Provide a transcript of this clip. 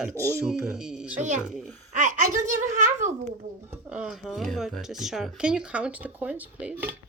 It's super, super. Yeah. I don't even have a boo-boo. But it's sharp. Can you count the coins, please?